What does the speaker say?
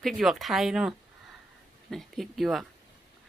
พริกหยวกไทยเนาะ นี่พริกหยวก